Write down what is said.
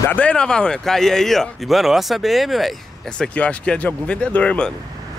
Dá daí, Nova Ronha, cair aí, ó. E, mano, ó essa BM, velho. Essa aqui eu acho que é de algum vendedor, mano.